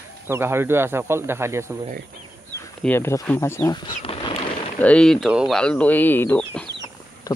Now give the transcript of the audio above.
তো গাহৰিটোৱে আছে অকল, দেখাই দি আছোঁ। ইয়াৰ ভিতৰত সোমাইছে এইটো মালটো, এইটো। তো।